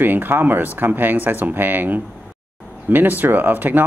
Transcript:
And Commerce Khampheng Saysompheng, Minister of Technology.